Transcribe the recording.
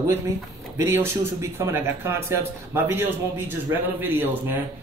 With me. Video shoots will be coming. I got concepts. My videos won't be just regular videos, man.